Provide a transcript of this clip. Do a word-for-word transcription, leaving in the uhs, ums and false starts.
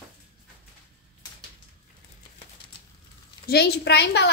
Gente, pra embalar